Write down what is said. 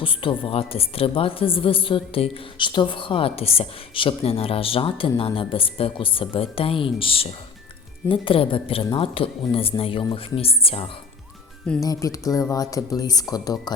Пустувати, стрибати з висоти, штовхатися, щоб не наражати на небезпеку себе та інших. Не треба пірнати у незнайомих місцях. Не підпливати близько до.